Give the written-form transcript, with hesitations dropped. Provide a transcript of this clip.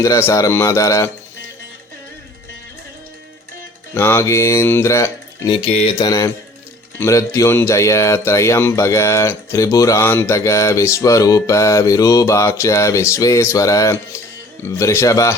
சர்மதர Nagendra நிகேதன Mrityunjaya திரயம்பக திரிபுராந்தக Vishwaroopa விரூபாக்ஷ Visvesvara விருஷப.